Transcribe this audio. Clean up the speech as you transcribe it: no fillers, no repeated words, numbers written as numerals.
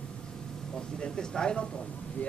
Occidente está en otoño.